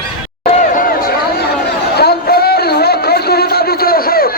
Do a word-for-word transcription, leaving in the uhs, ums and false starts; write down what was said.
চাঁদপুরের লক্ষ কোটি দাবি চলেছে।